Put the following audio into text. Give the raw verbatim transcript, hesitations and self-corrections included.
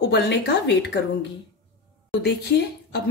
उबलने का वेट करूंगी। तो देखिए अब।